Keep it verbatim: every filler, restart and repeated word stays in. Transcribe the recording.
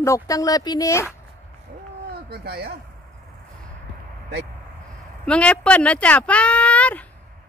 ดกจังเลยปีนี้ โอ้คนไทยอ่ะ มังแอปเปิลนะจ้าป้าด